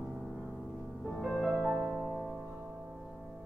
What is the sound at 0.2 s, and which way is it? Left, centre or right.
Music, centre.